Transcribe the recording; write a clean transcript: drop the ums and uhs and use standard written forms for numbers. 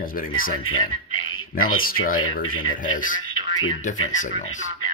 Transmitting the same thing. Now let's try a version that has three different signals.